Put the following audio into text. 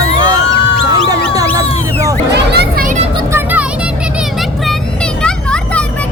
Sandalwood ಅಲ್ಲಾಡ್ತಿದೆ bro. ಎಲ್ಲ ಸೈಡಲ್ಲಿ ಕುತ್ಕೊಂಡು ಐಡೆಂಟಿಟಿ ಇಲ್ಲದೆ ಟ್ರೆಂಡಿಂಗ್ ಅಲ್ಲಿ ನೋಡ್ತಾ ಇರ್ಬೇಕು.